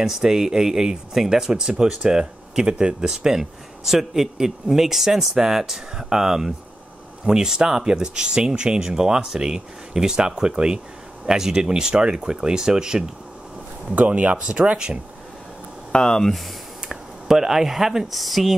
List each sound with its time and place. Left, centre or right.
0.0 s speech: centre
13.9 s speech: right
15.9 s speech: centre
16.9 s speech: centre